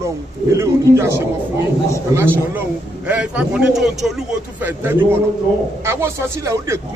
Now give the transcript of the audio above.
Ọlọ́run, eléyìí ò ní já ṣe wọn fún yín aláṣẹ Ọlọ́run. Ẹ Ifá kan ní tóńtó olúwo tún fẹ́ tẹ́jú wọn àwọn sọ sílẹ̀ ó dè.